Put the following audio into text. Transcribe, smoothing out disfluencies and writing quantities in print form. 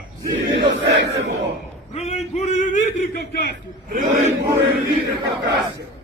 Зійди до серця мого! Прилинь бурею вітрів кавказьких! Прилинь бурею вітрів кавказьких!